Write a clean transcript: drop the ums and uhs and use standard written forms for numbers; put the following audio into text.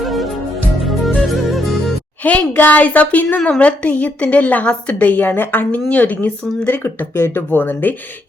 Hey guys, അപ്പൊ ഇന്ന് നമ്മളെ തെയ്യത്തിന്റെ ലാസ്റ്റ് ഡേ ആണ്. അണിഞ്ഞൊരുങ്ങി സുന്ദരി കുട്ടപ്പിയായിട്ട് പോകുന്നുണ്ട്.